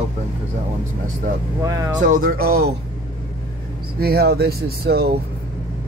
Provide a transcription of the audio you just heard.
Open because that one's messed up. Wow. So there. Oh, see how this is so.